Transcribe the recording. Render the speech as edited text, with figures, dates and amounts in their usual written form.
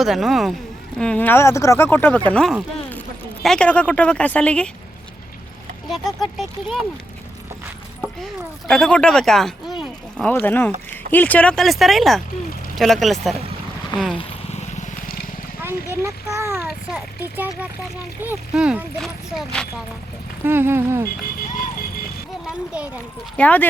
ಹೌದನು? ಹ್ಞೂ, ಅದಕ್ಕೆ ರೊಕ್ಕ ಕೊಟ್ಟೋಗ್ಬೇಕನು? ಯಾಕೆ ರೊಕ್ಕ ಕೊಟ್ಟೋಗ್ಬೇಕಾ ಆ ಸಾಲಿಗೆ? ರೊಕ್ಕ ಕೊಟ್ಟೈತಿರೇನು? ರೊಕ್ಕ ಕೊಟ್ಟೋಗ್ಬೇಕಾ? ಹೌದನು? ಇಲ್ಲಿ ಚಲೋ ಕಲಿಸ್ತಾರ ಇಲ್ಲ? ಚಲೋ ಕಲಿಸ್ತಾರ. ಹ್ಞೂ. ಒಂದ್ ದಿನಕ್ಕ ಟೀಚರ್ ಬರ್ತಾರಂತಿ. ಒಂದ್ ದಿನಕ್ಕೆ ಸರ್ ಬರ್ತಾರಂತಿ. ಹ್ಞೂ ಹ್ಞೂ ಹ್ಞೂ ಇದು ನಮ್ದೇ ಇರಂತಿ. ಯಾವ್ದು?